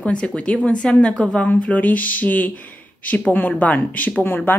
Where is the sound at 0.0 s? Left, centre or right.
Centre.